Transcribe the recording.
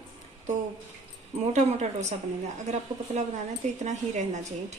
तो मोटा मोटा डोसा बनेगा। अगर आपको पतला बनाना है तो इतना ही रहना चाहिए।